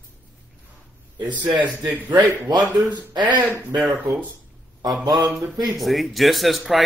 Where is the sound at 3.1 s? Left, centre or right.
Right.